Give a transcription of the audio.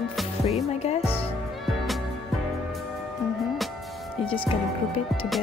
Frame, I guess. You're just gonna group it together.